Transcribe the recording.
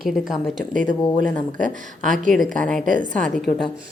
എടുക്കാൻ പറ്റും. ഇതുപോലെ നമുക്ക് ആക്കിയെടുക്കാനായിട്ട് സാധിക്കും കേട്ടോ.